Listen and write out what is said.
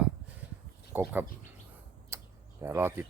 กบครับ เดี๋ยวรอติด